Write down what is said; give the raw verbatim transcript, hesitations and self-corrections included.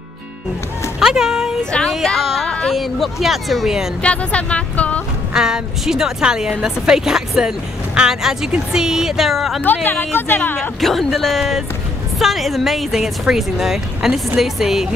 Hi guys, Ciao, we Bella. Are in, what piazza are we in? Piazza San Marco. Um, she's not Italian, that's a fake accent. And as you can see, there are amazing gondola, gondolas. Sun is amazing, it's freezing though. And this is Lucy,